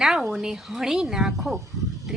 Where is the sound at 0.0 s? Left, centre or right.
Centre.